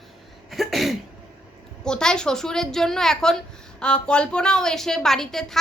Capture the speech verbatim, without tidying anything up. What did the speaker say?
কোথায় শ্বশুরের জন্য এখন কল্পনাও এসে বাড়িতে।